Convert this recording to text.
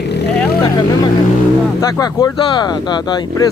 É, tá com a mesma, tá com a cor da empresa.